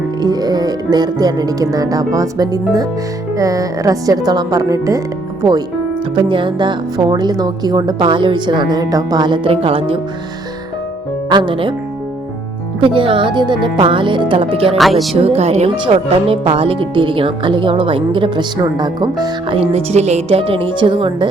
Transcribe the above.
നേരത്തെയാണ് എണീക്കുന്നത് കേട്ടോ. അപ്പോൾ ഹസ്ബൻഡ് ഇന്ന് റെസ്റ്റ് എടുത്തോളാൻ പറഞ്ഞിട്ട് പോയി. അപ്പം ഞാൻ എന്താ ഫോണിൽ നോക്കിക്കൊണ്ട് പാലൊഴിച്ചതാണ് കേട്ടോ. പാലത്രയും കളഞ്ഞു. അങ്ങനെ അപ്പം ഞാൻ ആദ്യം തന്നെ പാല് തിളപ്പിക്കാനായിട്ട് വെച്ചു. കാര്യം ഉടനെ പാല് കിട്ടിയിരിക്കണം, അല്ലെങ്കിൽ അവൾ ഭയങ്കര പ്രശ്നം ഉണ്ടാക്കും. ഇന്ന് ഇച്ചിരി ലേറ്റായിട്ട് എണീച്ചത് കൊണ്ട്.